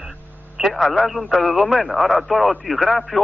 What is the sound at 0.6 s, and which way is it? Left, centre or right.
Speech, centre.